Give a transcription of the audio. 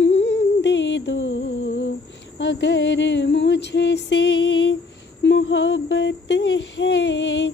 दे दो। अगर मुझसे मोहब्बत है।